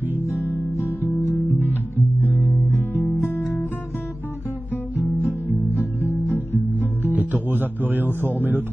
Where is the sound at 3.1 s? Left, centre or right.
Left.